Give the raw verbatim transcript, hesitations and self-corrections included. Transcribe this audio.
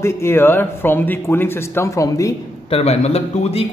The air from the cooling system from the turbine, मतलब to the.